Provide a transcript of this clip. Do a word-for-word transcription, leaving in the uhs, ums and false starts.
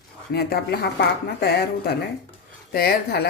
आणि आता आपला हा पाक ना तयार होत आला आहे, तयार झाला.